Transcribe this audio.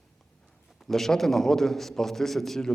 Лишати нагоди спастися цій.